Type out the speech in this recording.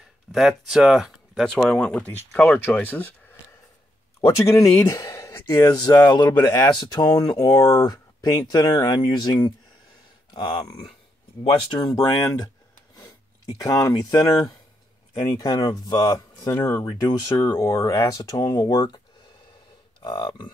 That's why I went with these color choices. What you're going to need is a little bit of acetone or paint thinner. I'm using Western brand Economy Thinner. Any kind of thinner or reducer or acetone will work.